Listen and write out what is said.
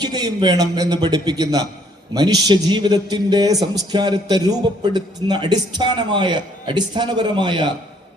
വേണം എന്ന് പഠിപ്പിക്കുന്ന മനുഷ്യ ജീവിതത്തിന്റെ സംസ്കാരത്തെ രൂപപ്പെടുത്തുന്ന അടിസ്ഥാനപരമായ.